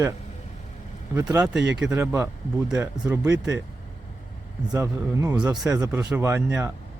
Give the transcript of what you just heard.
Витрати, які треба буде зробити за все, за проживання.